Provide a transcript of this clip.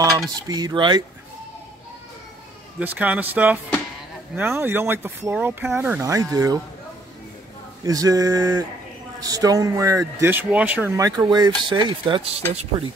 Speedrite. This kind of stuff? No, you don't like the floral pattern? I do. Is it stoneware dishwasher and microwave safe? That's pretty